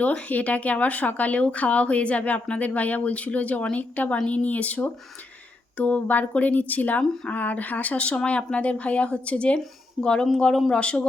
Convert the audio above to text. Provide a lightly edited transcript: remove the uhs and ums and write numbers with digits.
এটাকে আবার সকালেও খাওয়া হয়ে যাবে। আপনাদের ভাইয়া বলছিল যে অনেকটা বানিয়ে নিয়ে এসো, তো বার করে নিচ্ছিলাম। আর আসার সময় আপনাদের ভাইয়া হচ্ছে যে গরম গরম রসগোল্লা।